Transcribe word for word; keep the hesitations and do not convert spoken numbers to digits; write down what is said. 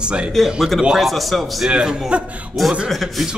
Say. Yeah, we're going to praise ourselves yeah. even more. What was, we